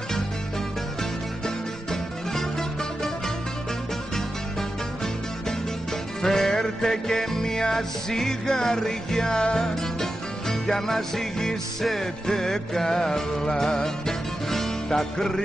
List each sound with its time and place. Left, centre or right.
1.4 s music: centre
6.3 s music: centre
10.5 s music: centre